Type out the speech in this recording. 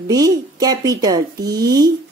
B capital T.